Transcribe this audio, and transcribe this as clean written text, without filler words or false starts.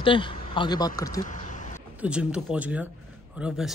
आगे बात करते हैं। तो जिम तो पहुंच गया और अब वैसे।